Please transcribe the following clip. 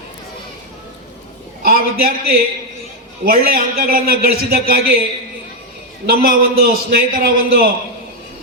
ಆ ವಿದ್ಯಾರ್ಥಿ ಒಳ್ಳೆಯ ಅಂಕಗಳನ್ನು ಗಳಿಸಿದ್ದಕ್ಕಾಗಿ ನಮ್ಮ ಒಂದು ಸ್ನೇಹಿತರ ಒಂದು.